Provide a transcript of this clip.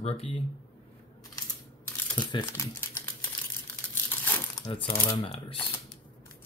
Rookie to 50. That's all that matters.